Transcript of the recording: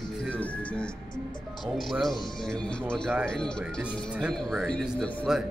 Killed. Oh well, yeah, we gonna die anyway. This is temporary. This is the flesh.